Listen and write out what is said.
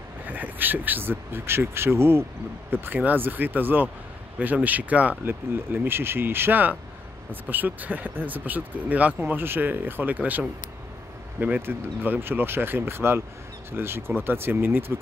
כשהוא בבחינה הזכרית הזו, ויש שם נשיקה למישהי שהיא אישה, אז זה פשוט נראה כמו משהו שיכול להיכנס שם באמת דברים שלא שייכים בכלל, של איזושהי קונוטציה מינית.